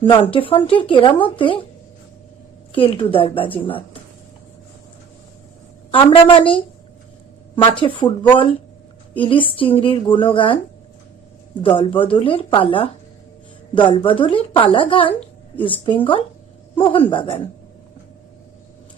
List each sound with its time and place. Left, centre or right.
0.0 s speech: left
2.7 s speech: left
5.9 s speech: left
11.6 s speech: left
16.7 s speech: left